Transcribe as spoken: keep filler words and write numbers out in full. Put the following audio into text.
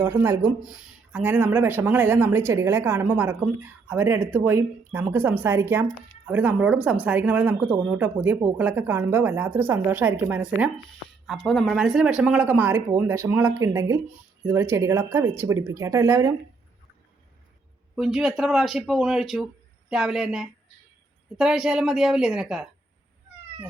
നൽകും. അങ്ങനെ നമ്മുടെ വിഷമങ്ങളെല്ലാം നമ്മൾ ഈ ചെടികളെ കാണുമ്പോൾ മറക്കും. അവരുടെ അടുത്ത് പോയി നമുക്ക് സംസാരിക്കാം, അവർ നമ്മളോടും സംസാരിക്കണ പോലെ നമുക്ക് തോന്നും കേട്ടോ. പുതിയ പൂക്കളൊക്കെ കാണുമ്പോൾ വല്ലാത്തൊരു സന്തോഷമായിരിക്കും മനസ്സിന്. അപ്പോൾ നമ്മുടെ മനസ്സിലെ വിഷമങ്ങളൊക്കെ മാറിപ്പോവും. വിഷമങ്ങളൊക്കെ ഉണ്ടെങ്കിൽ ഇതുപോലെ ചെടികളൊക്കെ വെച്ച് പിടിപ്പിക്കുക കേട്ടോ എല്ലാവരും. കുഞ്ചു എത്ര പ്രാവശ്യം ഇപ്പോൾ ഊണ് കഴിച്ചു രാവിലെ തന്നെ? എത്ര കഴിച്ചാലും മതിയാവില്ലേ നിനക്ക്?